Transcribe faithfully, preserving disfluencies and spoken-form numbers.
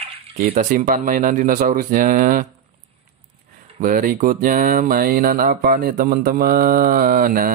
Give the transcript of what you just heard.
Kita simpan mainan dinosaurusnya. Berikutnya mainan apa nih teman-teman? Nah,